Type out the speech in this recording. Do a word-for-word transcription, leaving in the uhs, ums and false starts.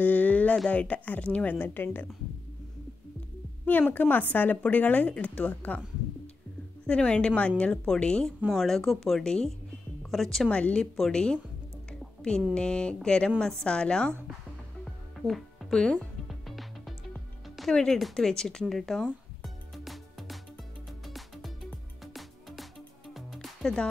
നല്ലതായിട്ട് അരഞ്ഞു വന്നിട്ടുണ്ട്. ഇനി നമുക്ക് മസാലപ്പൊടികൾ എടുത്തു വെക്കാം. അതിനു വേണ്ടി മഞ്ഞൾപ്പൊടി, മുളക് പൊടി, കുറച്ച് മല്ലിപ്പൊടി, പിന്നെ ഗരം മസാല, ഉപ്പ് ഒക്കെ ഇവിടെ എടുത്ത് വെച്ചിട്ടുണ്ട് കേട്ടോ. ഇതാ.